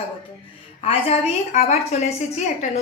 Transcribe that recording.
স্বাগত। আজ আমি আবার চলে এসেছি একটা।